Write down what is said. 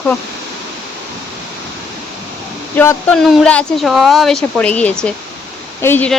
যত নোংরা আছে সব এসে পড়ে গিয়েছে। এই যেটা।